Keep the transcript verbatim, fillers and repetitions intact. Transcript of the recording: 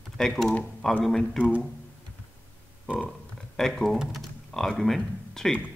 Echo argument two, uh, echo argument three.